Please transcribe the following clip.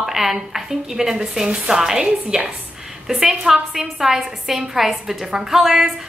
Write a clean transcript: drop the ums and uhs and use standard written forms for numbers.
And I think even in the same size, yes. The same top, same size, same price, but different colors.